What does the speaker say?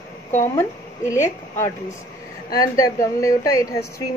Common iliac arteries. And the abdominal aorta, it has three